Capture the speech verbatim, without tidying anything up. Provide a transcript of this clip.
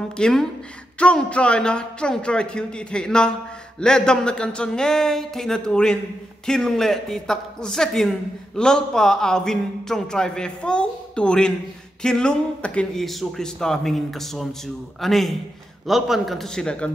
Kim trong trai na trong trai thil ti the na le dam na kan chan nge theina turin thinlung le ti tak zetin Lalpa awin trong trai ve fo turin thinlung takin Isu Krista mingin ka som chu ani. Lalpan kan thu sila kan.